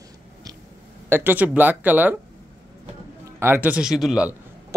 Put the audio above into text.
একটা হচ্ছে black colour আর একটা হচ্ছে সিঁদুর লাল।